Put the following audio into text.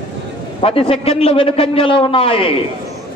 10 సెకండ్లు వెనుకంజలో ఉన్నాయి.